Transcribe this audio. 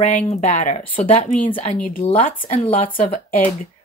Meringue batter. So that means I need lots and lots of egg.